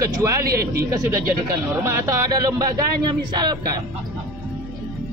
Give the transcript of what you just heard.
Kecuali etika sudah jadikan norma atau ada lembaganya misalkan.